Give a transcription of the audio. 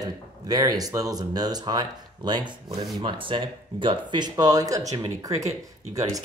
Various levels of nose height, length, whatever you might say. You've got Fishbowl, you've got Jiminy Cricket, you've got his